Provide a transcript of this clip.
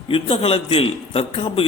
யுத்த களத்தில் தற்காப்பு.